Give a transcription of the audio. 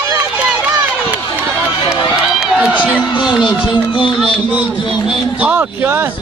C'è un volo all'ultimo momento. Occhio, eh!